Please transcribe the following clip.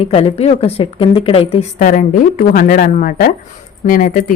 కలిపి ఒక సెట్ కింద ఇక్కడైతే ఇస్తారండి. 200 అనమాట. నేనైతే.